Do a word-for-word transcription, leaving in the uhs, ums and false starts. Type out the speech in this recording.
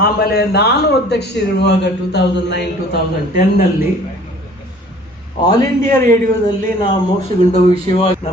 ಆಮೇಲೆ ನಾನು ಅಧ್ಯಕ್ಷರಿರುವಾಗ two thousand nine two thousand ಟೆನ್ನಲ್ಲಿ all India ರೇಡಿಯೋದಲ್ಲಿ ನಾವು ಮೋಕ್ಷಗುಂಡ ವಿಷಯವಾಗಿ.